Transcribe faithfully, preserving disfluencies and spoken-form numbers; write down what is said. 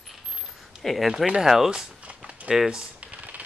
Okay, entering the house is